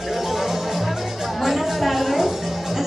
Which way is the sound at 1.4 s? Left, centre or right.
Centre.